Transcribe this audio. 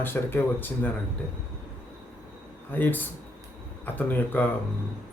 మాస్టర్కే వచ్చిందని అంటే ఇట్స్ అతని యొక్క.